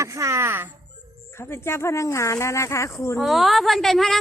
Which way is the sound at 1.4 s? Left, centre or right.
Left.